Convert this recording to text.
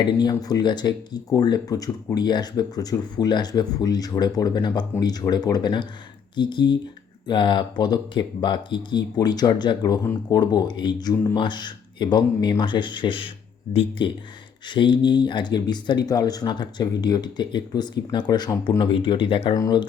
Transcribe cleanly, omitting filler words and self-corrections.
Adenium ফুল গাছে কী করলে প্রচুর কুড়ি আসবে, প্রচুর ফুল আসবে, ফুল ঝরে পড়বে না বা কুঁড়ি ঝরে পড়বে না, কী কী পদক্ষেপ বা কী কী পরিচর্যা গ্রহণ করব এই জুন মাস এবং মে মাসের শেষ দিকে, সেই নিয়েই আজকের বিস্তারিত আলোচনা থাকছে ভিডিওটিতে। একটু স্কিপ না করে সম্পূর্ণ ভিডিওটি দেখার অনুরোধ।